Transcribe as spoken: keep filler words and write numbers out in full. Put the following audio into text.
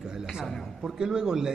De la salud, porque luego la